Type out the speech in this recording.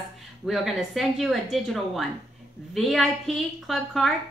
We are going to send you a digital one. VIP club card.